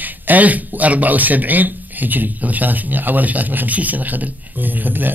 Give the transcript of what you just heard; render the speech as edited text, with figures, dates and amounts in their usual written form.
1074 هجري، قبل حوالي 350 سنة قبل.